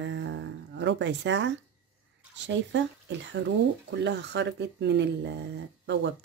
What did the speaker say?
ربع ساعة. شايفة الحروق كلها خرجت من البوابة.